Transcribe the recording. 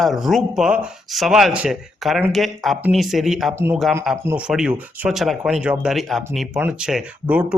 રૂપ સવાલ છે, કારણ કે આપની શેરી, આપનું ગામ, આપનું ફળિયું સ્વચ્છ રાખવાની જવાબદારી આપની પણ છે. Door to.